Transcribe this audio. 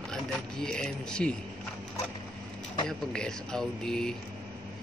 Ada GMC. Ini apa guys? Audi.